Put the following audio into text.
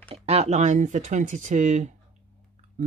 It outlines the 22